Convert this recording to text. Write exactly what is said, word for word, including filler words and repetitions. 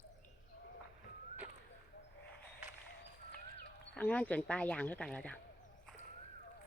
ทางนั้นจนป่ายางคือกันแล้วจ้ะ